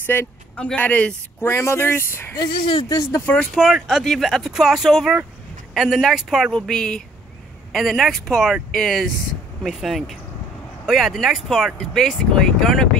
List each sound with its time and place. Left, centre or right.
0.0 s a man's voice: left
1.5 s speech: left
2.3 s speech: left
2.9 s speech: left
3.6 s speech: centre
6.6 s speech: centre